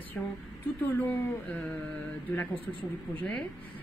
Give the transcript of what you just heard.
Tout au long de la construction du projet.